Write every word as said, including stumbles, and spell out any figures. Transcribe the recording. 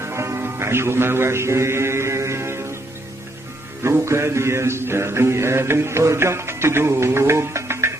معشوقة وعشيق لو كان يستقي هذا الفرجة تدوم.